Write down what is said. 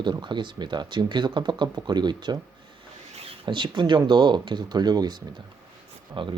보도록 하겠습니다. 지금 계속 깜빡깜빡 거리고 있죠? 한 10분 정도 계속 돌려보겠습니다. 그리고